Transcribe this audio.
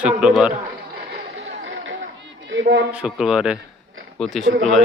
শুক্রবারে প্রতি শুক্রবার।